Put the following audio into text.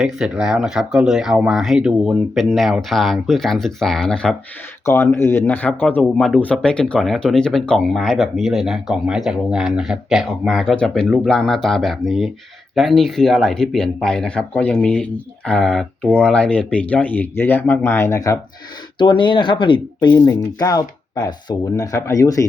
คเสร็จแล้วนะครับ ก็เลยเอามาให้ดูเป็นแนวทางเพื่อการศึกษานะครับ ก่อนอื่นนะครับ ก็มาดูสเปคกันก่อนนะครับตัวนี้จะเป็นกล่องไม้แบบนี้เลยนะ กล่องไม้จากโรงงานนะครับ แกะออกมาก็จะเป็นรูปร่างหน้าตาแบบนี้ และนี่คืออะไหล่ที่เปลี่ยนไปนะครับ ก็ยังมี ตัวรายละเอียดปลีกย่อยอีกเยอะแยะมากมายนะครับ ตัวนี้นะครับผลิตปี 1980 นะครับ อายุ